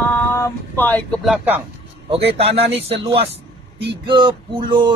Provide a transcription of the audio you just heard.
Sampai ke belakang. Okey, tanah ni seluas 30.